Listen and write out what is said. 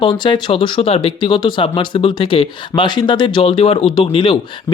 পঞ্চায়েত সদস্য তার ব্যক্তিগত সাবমার্সিবল থেকে বাসিন্দাদের জল দেওয়ার উদ্যোগ নিলেও।